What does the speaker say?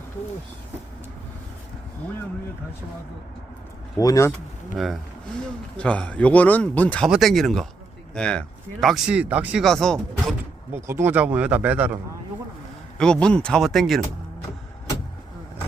또 5년 후에 다시 와서 5년? 예. 자, 요거는 문 잡아 당기는 거. 예. 낚시 가서 뭐 고등어 잡으면 여기다 매달아. 아, 요거는 뭐야? 요거 문 잡아 당기는 거.